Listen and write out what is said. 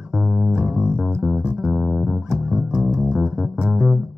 (no speech)